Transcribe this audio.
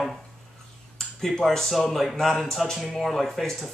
People are so like not in touch anymore, like face to